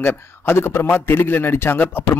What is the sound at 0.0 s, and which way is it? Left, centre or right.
A man's voice, left.